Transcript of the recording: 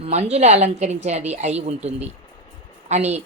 మంజుల అలంకరించినది అయి ఉంటుంది అని.